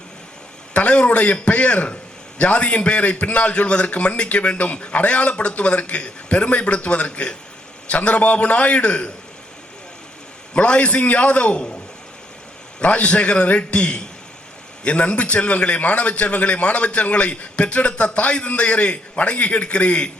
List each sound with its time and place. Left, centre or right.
0.7 s a man's voice: left
10.5 s a man's voice: left
12.8 s a man's voice: left